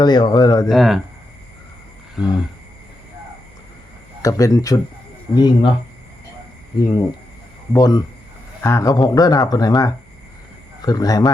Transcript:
เลขออกเลยเหรอ เออ ก็เป็นชุดวิ่งเนาะ วิ่งบน 5 กับ 6 เด้อนะครับ เพิ่นให้มา